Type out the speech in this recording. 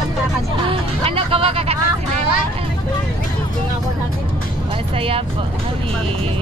Ano ka ba kakanta sila? Masaya po kami.